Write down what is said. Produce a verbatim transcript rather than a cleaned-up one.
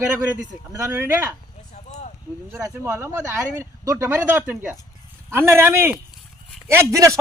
করে করে দিছে, আপনি জানেন এটা? দুদিন ধরে আছেন মহল্লার মধ্যে, আরে দৌড়টা মেরে দেওয়ার কে আন্নারে আমি একদিনে।